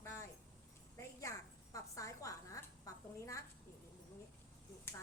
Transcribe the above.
ได้ และอีกอย่างปรับซ้ายขวานะ ปรับตรงนี้นะ นี่นี่หมุนตรงนี้นี่ซ้าย